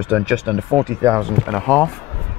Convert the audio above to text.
It's done just under 40,000 and a half.